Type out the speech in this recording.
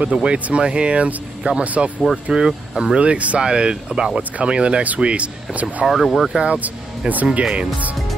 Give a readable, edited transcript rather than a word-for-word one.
Put the weights in my hands, got myself worked through. I'm really excited about what's coming in the next weeks and some harder workouts and some gains.